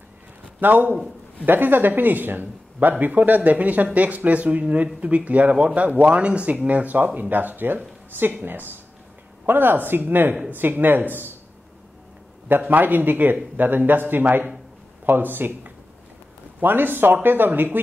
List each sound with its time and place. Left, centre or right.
0.6 s a man's voice: right
12.4 s a man's voice: right